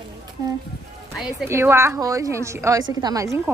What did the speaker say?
É. Aí esse aqui e o arroz, gente, ó, esse aqui tá mais em conta.